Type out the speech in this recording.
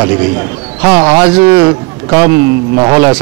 ली गई है। हाँ, आज का माहौल ऐसा।